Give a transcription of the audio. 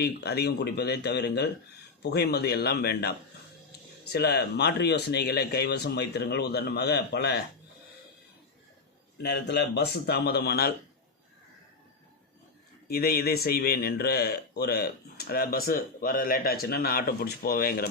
அதிகம் குடிப்பதை தவிருங்கள். புகை மது எல்லாம் வேண்டாம். சில மாற்று யோசனைகளை கைவசம் வைத்திருங்கள். உதாரணமாக பல நேரத்தில் பஸ் தாமதமானால் இதை இதை செய்வேன் என்ற ஒரு, அதாவது பஸ்ஸு வர லேட் ஆச்சுன்னா நான் ஆட்டோ பிடிச்சி போவேங்கிற.